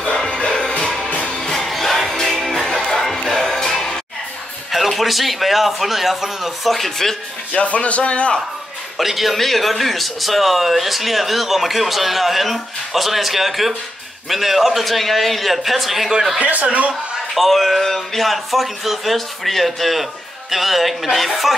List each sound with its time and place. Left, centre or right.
0.5 s music: centre
2.7 s music: left
3.2 s music: centre
4.6 s a man's voice: centre
6.7 s speech: centre
7.6 s speech: left
8.9 s a man's voice: centre
16.6 s speech: right
17.3 s a man's voice: centre